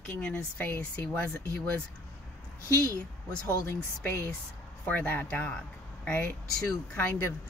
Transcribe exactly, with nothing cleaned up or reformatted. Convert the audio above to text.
In his face. He was, he was, he was holding space for that dog, right? To kind of